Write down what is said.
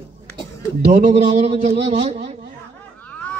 दोनों बराबर में चल रहे हैं भाई।